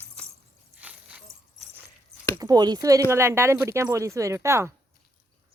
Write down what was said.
എനിക്ക് പോലീസ് വരും, നിങ്ങൾ രണ്ടാളും പിടിക്കാൻ പോലീസ് വരും കേട്ടോ.